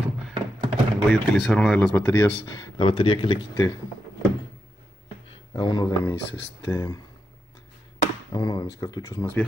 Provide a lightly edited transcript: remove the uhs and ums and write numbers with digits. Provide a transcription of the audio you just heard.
Voy a utilizar una de las baterías, la batería que le quité a uno de mis cartuchos más viejos.